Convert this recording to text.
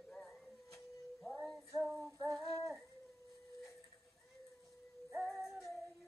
Why so bad?